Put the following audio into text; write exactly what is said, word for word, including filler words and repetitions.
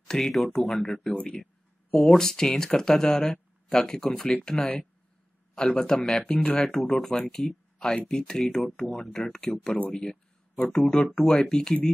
Three dot two hundred पे हो रही है। पोर्ट्स चेंज करता जा रहा है ताकि कॉन्फ्लिक्ट ना आए। अलबत्ता मैपिंग जो है two dot one की I P three dot two hundred के ऊपर हो रही है और two dot two I P की भी।